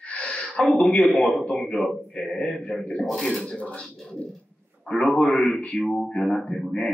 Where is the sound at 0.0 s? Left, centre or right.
Left.